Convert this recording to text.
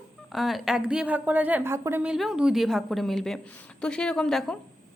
1 দিয়ে ভাগ করা যায়, ভাগ করে মিলবে এবং 2 দিয়ে ভাগ করে মিলবে। তো সেরকম দেখো।